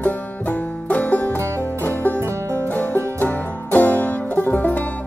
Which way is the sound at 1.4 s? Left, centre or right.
Right.